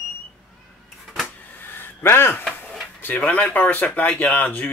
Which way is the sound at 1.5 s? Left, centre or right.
Left.